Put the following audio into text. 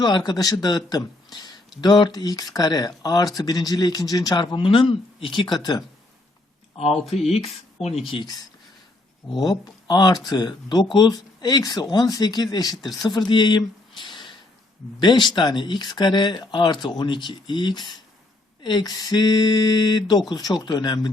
Arkadaşı dağıttım. 4x kare artı birinci ile ikincinin çarpımının iki katı. 6x 12x. Hop artı 9 eksi 18 eşittir 0 diyeyim. 5 tane x kare artı 12x eksi 9 çok da önemli.